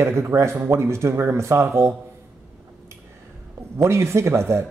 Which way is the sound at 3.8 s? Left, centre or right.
Right.